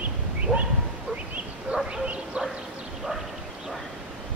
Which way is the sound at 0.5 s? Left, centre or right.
Right.